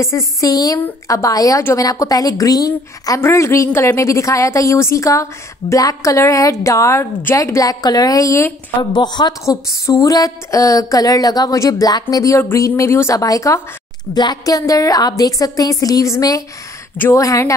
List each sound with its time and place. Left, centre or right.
0.0 s a woman's voice: left
3.2 s a woman's voice: left
7.8 s a woman's voice: left
8.9 s speech: left
9.5 s a woman's voice: left
11.5 s a woman's voice: left
13.1 s a woman's voice: left
14.1 s a woman's voice: left